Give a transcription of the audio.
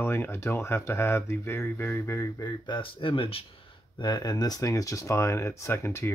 I don't have to have the very, very, very, very best image, and this thing is just fine at second tier.